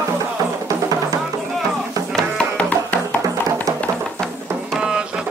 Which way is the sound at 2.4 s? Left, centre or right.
Centre.